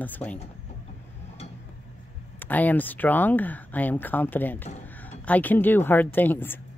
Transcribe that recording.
The swing. I am strong. I am confident. I can do hard things.